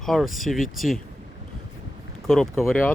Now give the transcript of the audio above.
RCVT коробка варіатор.